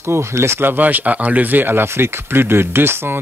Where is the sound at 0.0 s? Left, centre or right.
Right.